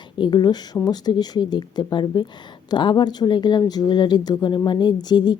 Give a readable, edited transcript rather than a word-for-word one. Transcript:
এগুলো সমস্ত কিছুই দেখতে পারবে। তো আবার চলে গেলাম জুয়েলারির দোকানে, মানে যেদিক।